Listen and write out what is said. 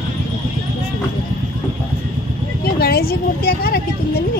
क्यों गणेश जी की मूर्तियाँ कहाँ रखी तुमने? नहीं।